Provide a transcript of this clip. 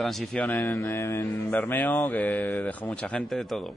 Transición en Bermeo, que dejó mucha gente, todo.